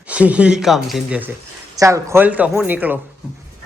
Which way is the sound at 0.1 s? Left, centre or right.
Centre.